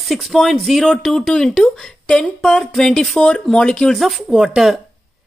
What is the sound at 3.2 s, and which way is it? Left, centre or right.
Speech, centre.